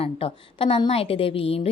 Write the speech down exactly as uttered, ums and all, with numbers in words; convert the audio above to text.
കേട്ടോ. അപ്പം നന്നായിട്ട് ഇതേ വീണ്ടും.